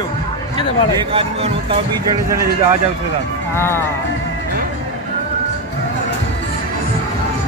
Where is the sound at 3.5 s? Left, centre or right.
Centre.